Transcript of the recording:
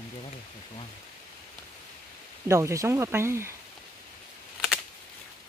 Đầu cho sống gặp bé.